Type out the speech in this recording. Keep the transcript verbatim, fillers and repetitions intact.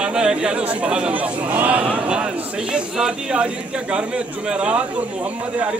है, कह दो सुभान अल्लाह। सैयद ज़ादी आज इनके घर में जुमेरात और मोहम्मद।